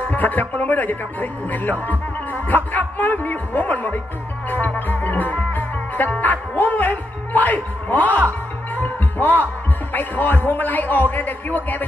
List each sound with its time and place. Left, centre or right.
0.1 s speech: left
4.5 s music: left
6.2 s a man's voice: left